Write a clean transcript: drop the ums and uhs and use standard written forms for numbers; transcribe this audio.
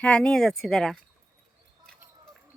হ্যাঁ, নিয়ে যাচ্ছি, দাঁড়া।